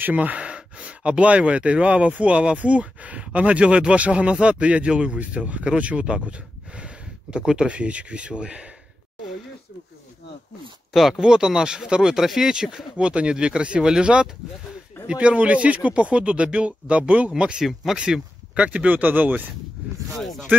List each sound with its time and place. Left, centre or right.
0.0 s speech: right
10.9 s speech: centre
11.1 s speech: centre
12.2 s speech: centre; by 18.9 s right
18.9 s speech: right
20.2 s speech: centre